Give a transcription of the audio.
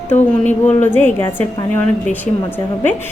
তো উনি বলল যে এই গাছের পানি অনেক বেশি মজা হবে।